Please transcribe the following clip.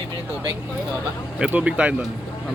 Tubig. Ito ba? May tubig tayo doon.